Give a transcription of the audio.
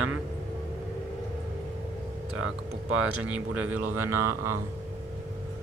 Tak po páření bude vylovená a